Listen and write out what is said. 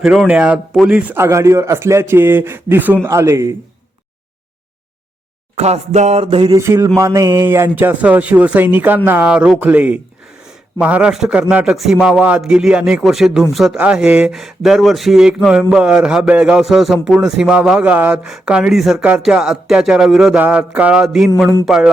फिरवण्यात police आघाडीवर असल्याचे दिसून आले. खासदार धैर्यशील माने यांच्यासह शिवसैनिकांना रोखले. महाराष्ट्र कर्नाटक सीमावाद गेली अनेक वर्षे धुमसत आहे. दरवर्षी 1 नोव्हेंबर हा बेळगावसह संपूर्ण सीमा भागात कानडी सरकारच्या अत्याचाराविरोधात काळा दिन म्हणून पाळला.